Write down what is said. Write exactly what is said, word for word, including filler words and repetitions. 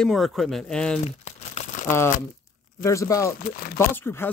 More equipment, and um, there's about, Boss Group has